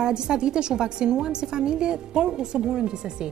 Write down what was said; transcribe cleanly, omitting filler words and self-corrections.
Para disa vitesh u vaksinuam si familje, por u sëmurëm gjithsesi.